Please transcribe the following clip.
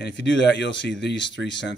And if you do that, you'll see these three sensors.